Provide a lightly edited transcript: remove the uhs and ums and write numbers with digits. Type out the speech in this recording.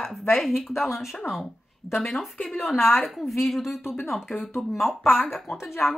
velho rico da lancha, não. E também não fiquei milionária com vídeo do YouTube, não, porque o YouTube mal paga a conta de água.